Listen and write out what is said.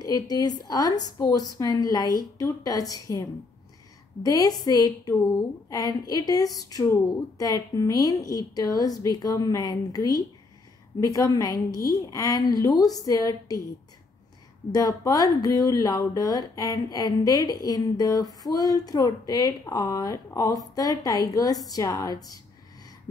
It is unsportsmanlike to touch him. They say too, and it is true, that man eaters become mangy and lose their teeth. The purr grew louder and ended in the full-throated roar of the tiger's charge.